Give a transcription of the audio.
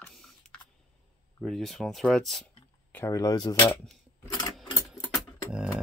Really useful on threads. Carry loads of that.